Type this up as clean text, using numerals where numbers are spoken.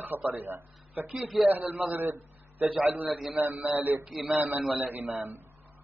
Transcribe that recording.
خطرها. فكيف يا أهل المغرب تجعلون الإمام مالك إماما ولا إمام؟